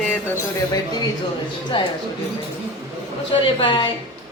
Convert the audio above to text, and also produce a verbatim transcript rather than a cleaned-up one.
તો સૂર્યભાઈ ટીવી જોવે છે. ચાલો સૂર્યભાઈ, સૂર્યભાઈ.